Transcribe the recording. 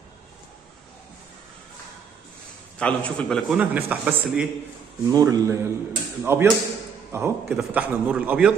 تعالوا نشوف البلكونه. هنفتح بس الايه النور الأبيض اهو كده، فتحنا النور الأبيض.